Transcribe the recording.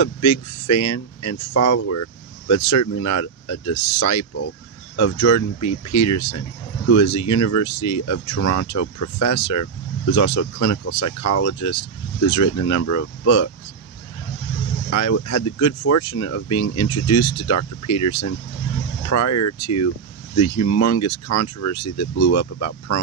A big fan and follower, but certainly not a disciple, of Jordan B. Peterson, who is a University of Toronto professor, who's also a clinical psychologist, who's written a number of books. I had the good fortune of being introduced to Dr. Peterson prior to the humongous controversy that blew up about